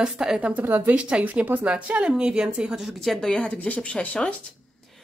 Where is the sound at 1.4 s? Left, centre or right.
Right.